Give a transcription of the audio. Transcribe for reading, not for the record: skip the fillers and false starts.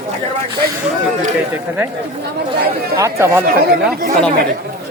বিক্রি দুইটাই দেখা যায়। আচ্ছা, ভালো থাকবেন। হ্যাঁ? সালাম আলাইকুম।